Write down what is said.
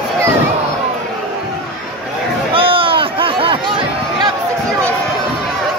We have a 6-year-old.